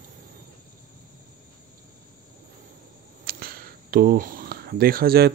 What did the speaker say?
तो देखा जाए।